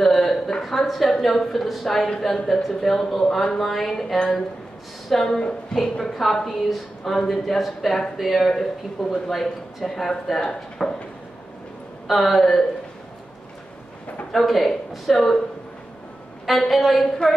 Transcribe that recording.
The concept note for the side event that's available online and some paper copies on the desk back there if people would like to have that. Okay, so, and I encourage